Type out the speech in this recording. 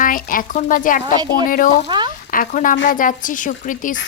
এখন বাজে 8:15। এখন আমরা যাচ্ছি সুকৃতি।